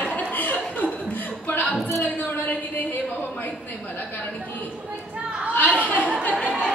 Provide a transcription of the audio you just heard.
पण आमचं लग्न होणार आहे की नाही हे बाबा माहित नाही मला, कारण की अरे.